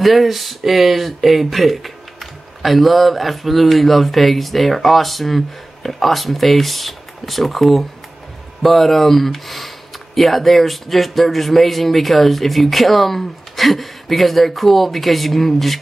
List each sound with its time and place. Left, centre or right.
0.0 s speech: centre